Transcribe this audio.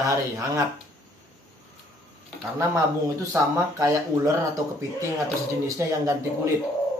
Hari hangat. Karena mabung itu sama kayak ular atau kepiting atau sejenisnya yang ganti kulit.